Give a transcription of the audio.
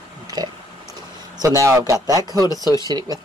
Okay, so now I've got that code associated with